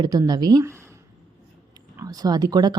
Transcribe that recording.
పెడుతుంది అవి. సో అది కూడా.